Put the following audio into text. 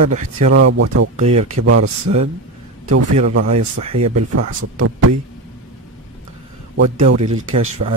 احترام وتوقير كبار السن، توفير الرعاية الصحية بالفحص الطبي والدوري للكشف.